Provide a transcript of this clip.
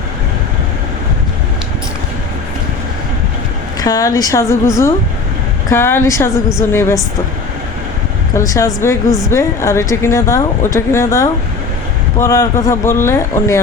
খালি সাজুগুজু, খালি সাজুগুজু নিয়ে ব্যস্ত, খালি সাজবে গুজবে, আর এটা কিনে দাও ওটা কিনে দাও, পড়ার কথা বললে উনি।